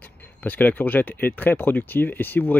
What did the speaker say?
Parce que la courgette est très productive et si vous